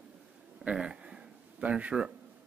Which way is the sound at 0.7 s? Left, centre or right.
Right.